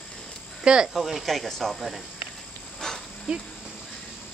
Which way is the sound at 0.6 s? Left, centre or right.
Right.